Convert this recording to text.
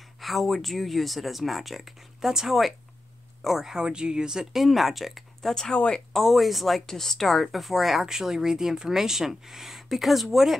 How would you use it as magic? That's how I, or how would you use it in magic? That's how I always like to start before I actually read the information. Because what it